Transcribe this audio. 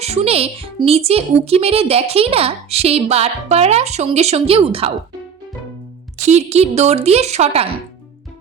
শুনে নিচে উকি মেরে দেখেই না, সেই বাটপাড়া সঙ্গে সঙ্গে উধাও। খিড়কির দৌড় দিয়ে শটাং।